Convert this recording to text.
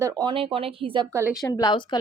অনেক অনেক হিজাব কালেকশন, ব্লাউজ।